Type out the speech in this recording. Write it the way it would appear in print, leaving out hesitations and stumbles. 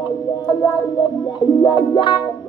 (no speech)